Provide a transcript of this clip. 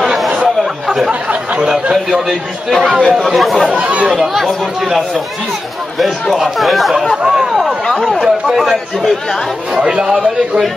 Ça va vite. On appelle d'ailleurs dégusté, qui mettant des poissons, on a provoqué la sortie, mais je vous rappelle, ça reste quand même tout à fait naturel. Alors, il a ravalé quand même.